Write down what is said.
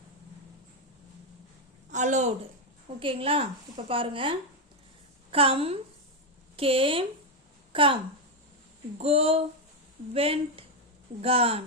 Allowed. ஓகேங்களா? இப்போ பாருங்க. Come, came, come, go, went, gone.